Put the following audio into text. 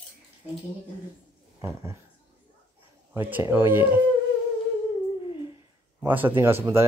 Tangkinya gendut. O C O Y. Masa tinggal sebentar.